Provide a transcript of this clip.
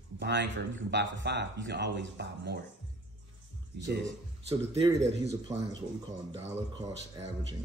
You can buy for 5. You can always buy more. So the theory that he's applying is what we call dollar cost averaging.